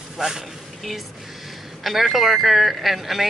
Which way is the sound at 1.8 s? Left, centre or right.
Centre.